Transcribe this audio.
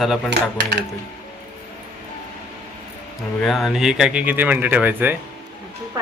मसाला पण टाकून घेतोय. हे बघा, आणि ही काकी किती मिनिटं ठेवायचं आहे?